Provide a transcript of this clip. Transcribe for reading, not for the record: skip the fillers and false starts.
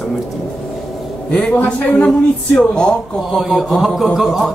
Siamo morti. E Oh, c'hai una munizione. Oh, Oh.